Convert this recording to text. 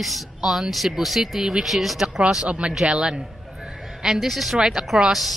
On Cebu City, which is the Cross of Magellan. And this is right across.